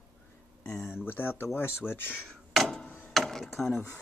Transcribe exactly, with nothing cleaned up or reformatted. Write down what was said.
And without the Y switch, it kind of